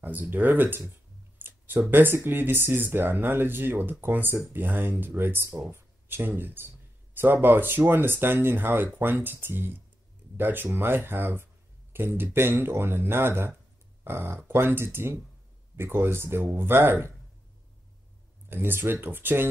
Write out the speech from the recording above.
As a derivative. So basically, this is the analogy or the concept behind rates of changes. So about you understanding how a quantity that you might have can depend on another quantity because they will vary, and its rate of change.